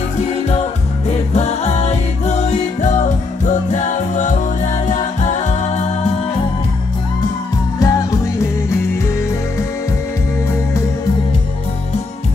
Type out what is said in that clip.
Tino, e faʻaitoito tō tāua oraraʻa. Tāʻu i here.